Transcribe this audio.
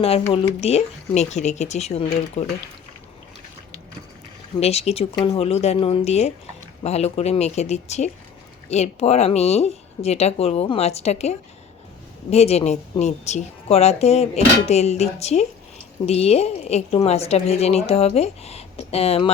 আর হলুদ দিয়ে মেখে রেখেছি সুন্দর করে। বেশ কিছুক্ষণ হলুদ আর নুন দিয়ে ভালো করে মেখে দিচ্ছি। এরপর আমি যেটা করব, মাছটাকে ভেজে নিচ্ছি। কড়াতে একটু তেল দিচ্ছি, দিয়ে একটু মাছটা ভেজে নিতে হবে।